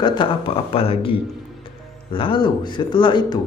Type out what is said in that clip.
Kata apa-apa lagi. Lalu setelah itu.